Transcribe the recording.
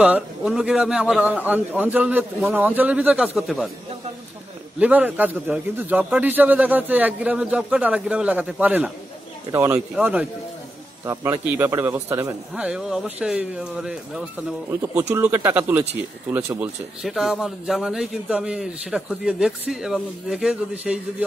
অন্য গ্রামে আমার অঞ্চলের, মানে অঞ্চলের ভিতরে কাজ করতে পারে, লেবার কাজ করতে পারে, কিন্তু জব কার্ড হিসাবে দেখা যাচ্ছে এক গ্রামের জব কার্ড আর এক গ্রামে লাগাতে পারে না। এটা অনৈতিক। অনৈতিক। তো আপনারা কি এই ব্যাপারে ব্যবস্থা নেবেন? হ্যাঁ, অবশ্যই এই ব্যাপারে ব্যবস্থা নেব। উনি তো প্রচুর লোকের টাকা তুলেছে বলছে। সেটা আমার জানা নেই, কিন্তু আমি সেটা খতিয়ে দেখছি এবং দেখে যদি সেই যদি।